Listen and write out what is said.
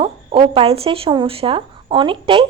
ও পাইলসের সমস্যা অনেকটাই।